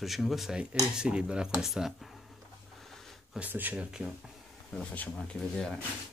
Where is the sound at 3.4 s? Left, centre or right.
Right.